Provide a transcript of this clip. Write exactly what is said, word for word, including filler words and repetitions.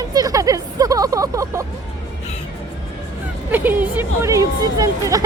센트가 됐어. 내 이십 불이 육십 센트가.